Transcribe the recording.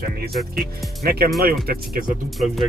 Nézett ki. Nekem nagyon tetszik ez a dupla üveg.